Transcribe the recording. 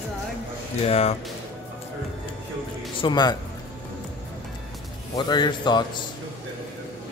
Yeah. So Matt, what are your thoughts?